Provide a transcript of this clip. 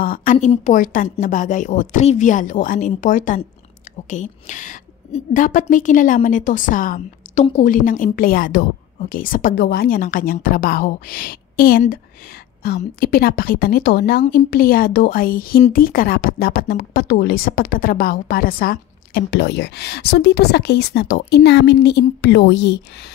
Unimportant na bagay o trivial o unimportant, okay? Dapat may kinalaman ito sa tungkulin ng empleyado, okay, sa paggawa niya ng kanyang trabaho. And ipinapakita nito na ang empleyado ay hindi karapat-dapat na magpatuloy sa pagtatrabaho para sa employer. So dito sa case na to, inamin ni employee.